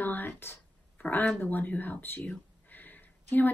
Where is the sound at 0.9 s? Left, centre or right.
Left.